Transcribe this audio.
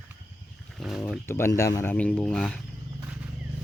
So, ito banda, maraming bunga.